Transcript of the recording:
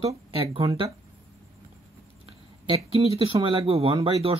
1 ঘন্টা। 1 কিমি যেতে সময় লাগবে 1/10।